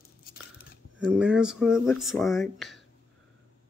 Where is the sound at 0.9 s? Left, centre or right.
Centre.